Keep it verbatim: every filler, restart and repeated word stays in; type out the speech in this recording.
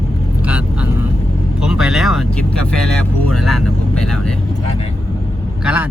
ก็อันผมไปแล้วจิบกาแฟแลภูนะร้านน่ะผมไปแล้วเด้ ร้านไหน กะร้าน